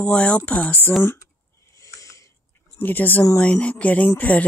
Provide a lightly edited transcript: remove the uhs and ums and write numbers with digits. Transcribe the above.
Wild possum. He doesn't mind getting petted.